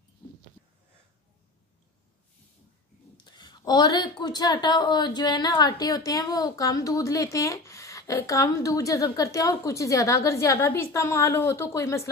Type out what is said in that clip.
और कुछ आटा जो है ना, आटे होते हैं वो कम दूध लेते हैं, कम दूध जज़ब करते हैं, और कुछ ज़्यादा। अगर ज़्यादा भी इस्तेमाल हो तो कोई मसला।